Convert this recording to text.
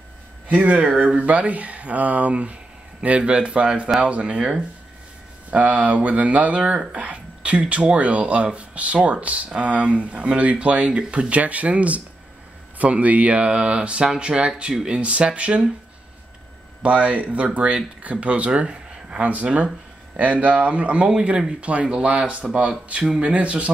Hey there, everybody. Nedved 5000 here with another tutorial of sorts. I'm going to be playing Projections from the soundtrack to Inception by the great composer Hans Zimmer. And I'm only going to be playing the last about 2 minutes or